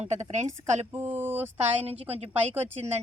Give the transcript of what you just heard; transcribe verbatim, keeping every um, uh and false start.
ఉంటుంది ఫ్రెండ్స్. కలుపు స్థాయి నుంచి కొంచెం పైకి వచ్చిందంటే.